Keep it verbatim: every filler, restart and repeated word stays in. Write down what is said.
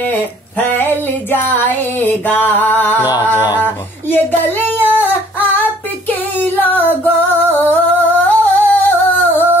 फैल जाएगा। वाह, वाह, वाह। ये गलियां आपकी लोगों।